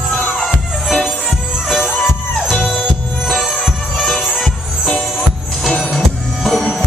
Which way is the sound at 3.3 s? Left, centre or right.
Centre.